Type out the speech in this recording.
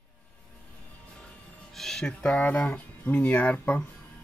Cetara Mini Arpa.